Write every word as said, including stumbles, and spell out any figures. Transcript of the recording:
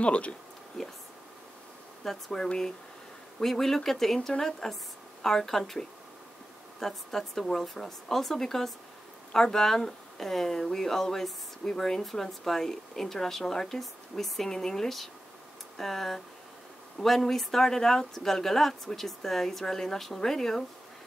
Technology. Yes. That's where we, we, we look at the internet as our country. That's, that's the world for us. Also because our band, uh, we always, we were influenced by international artists. We sing in English. Uh, when we started out Galgalatz, which is the Israeli national radio,